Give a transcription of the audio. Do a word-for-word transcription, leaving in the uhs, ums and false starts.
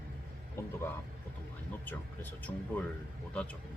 온도가 보통 많이 높죠. 그래서 중불보다 조금.